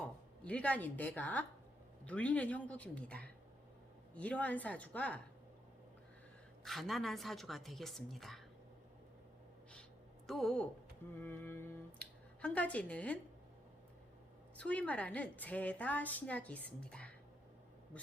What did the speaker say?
일간인 내가 눌리는 형국입니다. 이러한 사주가 가난한 사주가 되겠습니다. 또 한 가지는 소위 말하는 재다 신약이 있습니다.